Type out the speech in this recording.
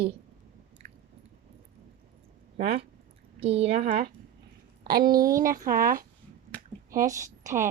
นะ G นะคะ อันนี้นะคะ hashtag.